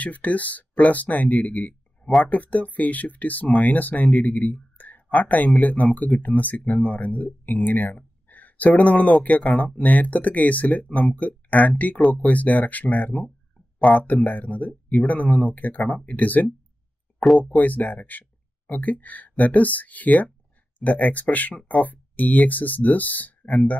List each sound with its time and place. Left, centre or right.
0.0 s speech: left